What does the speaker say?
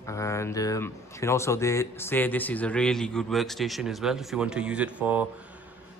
And you can also say this is a really good workstation as well if you want to use it for